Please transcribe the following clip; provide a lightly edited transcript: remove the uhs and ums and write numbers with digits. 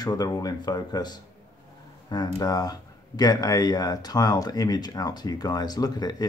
Sure they're all in focus, and get a tiled image out to you guys. Look at it, it